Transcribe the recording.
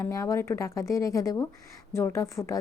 আমি আবার একটু ঢাকা দিয়ে রেখে দেবো ঝোলটা ফুটা।